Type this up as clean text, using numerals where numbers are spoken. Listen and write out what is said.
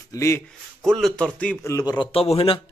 ليه؟ كل الترطيب اللي بنرطبه هنا.